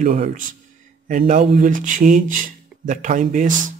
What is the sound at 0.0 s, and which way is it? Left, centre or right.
Speech, right.